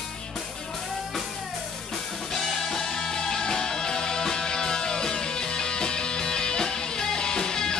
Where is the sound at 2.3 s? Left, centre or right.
Centre.